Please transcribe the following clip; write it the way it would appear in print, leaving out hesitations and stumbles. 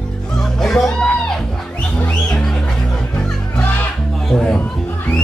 Anybody? Yeah.